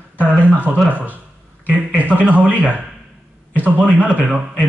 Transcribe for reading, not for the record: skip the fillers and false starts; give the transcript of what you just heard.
Cada vez más fotógrafos. ¿Esto qué nos obliga? Esto es bueno y malo, pero es